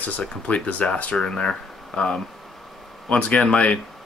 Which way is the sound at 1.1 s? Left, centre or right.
Centre.